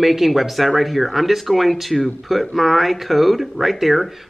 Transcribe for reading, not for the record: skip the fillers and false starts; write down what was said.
Making website right here. I'm just going to put my code right there.